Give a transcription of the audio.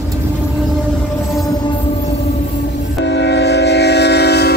(no speech)